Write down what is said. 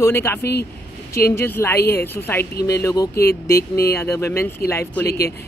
Show ने काफ़ी changes लाई है सोसाइटी में, लोगों के देखने, अगर वुमेन्स की लाइफ को लेके।